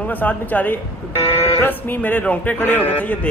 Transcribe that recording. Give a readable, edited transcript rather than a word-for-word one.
के साथ बेचारे, ट्रस्ट मी, मेरे रोंगटे खड़े हो गए थे ये।